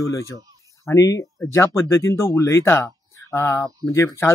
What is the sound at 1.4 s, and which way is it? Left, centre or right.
A man's voice, left.